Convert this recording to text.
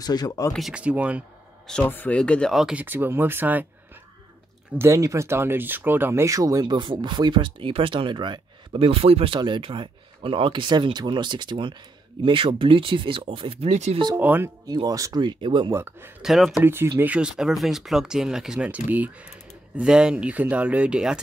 Search up RK61 software. You'll get the RK61 website. Then you press download. You scroll down. Make sure before you press download, right? But before you press download, right, on RK71, not 61, you make sure Bluetooth is off. If Bluetooth is on, you are screwed. It won't work. Turn off Bluetooth. Make sure everything's plugged in like it's meant to be. Then you can download it. You have to